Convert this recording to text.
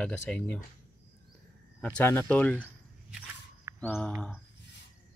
Sa inyo. At sana tol,